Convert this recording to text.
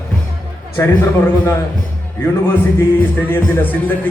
ചരിത്രമുറങ്ങുന്ന university സ്റ്റേഡിയത്തിലെ synthetic.